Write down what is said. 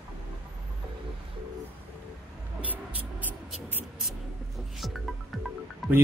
When you